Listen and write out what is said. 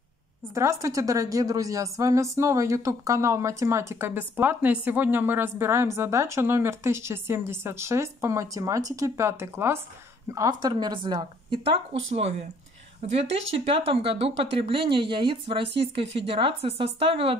Здравствуйте, дорогие друзья! С вами снова YouTube канал «Математика бесплатная». Сегодня мы разбираем задачу номер 1076 по математике, 5 класс, автор Мерзляк. Итак, условия. В 2005 году потребление яиц в Российской Федерации составило